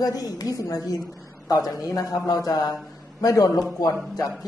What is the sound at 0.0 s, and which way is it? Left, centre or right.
A man's voice, left.